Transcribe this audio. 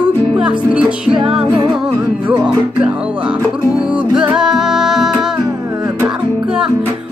Повстречал он около пруда, на руках.